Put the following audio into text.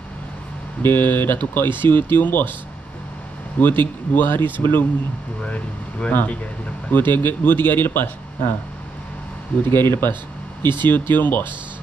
Dia dah tukar ECU tune bos. 2 hari sebelum. 2 hari, 2 3 hari lepas. 2-3 hari lepas. 2-3 hari lepas. ECU tune bos.